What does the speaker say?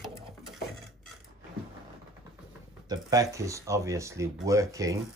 The back is obviously working.